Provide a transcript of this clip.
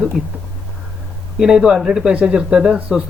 ಇತ್ತು. ಇನ್ನು ಇದು 100 ಪ್ಯಾಸೇಜ್ ಇರ್ತದೆ. ಸೊ.